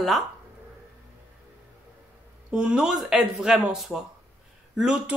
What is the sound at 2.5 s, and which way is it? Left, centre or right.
A woman's voice, centre.